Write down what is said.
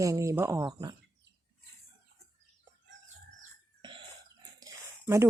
งนี่บ่ออกเนาะ มาดู